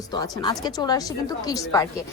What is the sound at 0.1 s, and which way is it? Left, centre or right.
Speech, centre.